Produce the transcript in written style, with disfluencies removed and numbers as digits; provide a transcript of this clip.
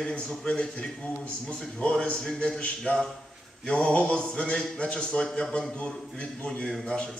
Він зупинить ріку, змусить гори звільнити шлях. Його голос дзвенить, наче сотня бандур, відлунює в наших.